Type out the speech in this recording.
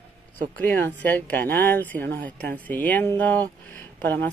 Suscríbanse al canal si no nos están siguiendo para más.